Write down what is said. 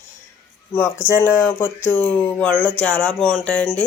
మొక్కజొన్న పొత్తు వడలు చాలా బాగుంటాయండి.